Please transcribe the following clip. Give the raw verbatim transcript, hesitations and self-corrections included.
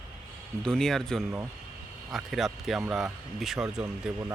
দুনিয়ার জন্য আখিরাতকে আমরা বিসর্জন দেব না।